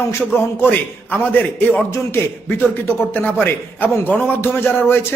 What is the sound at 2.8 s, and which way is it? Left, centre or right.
A man's voice, left.